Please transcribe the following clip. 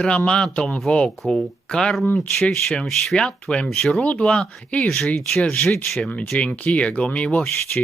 Dramatom wokół, karmcie się światłem źródła i żyjcie życiem dzięki Jego miłości.